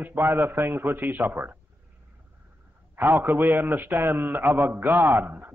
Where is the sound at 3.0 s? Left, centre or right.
Right.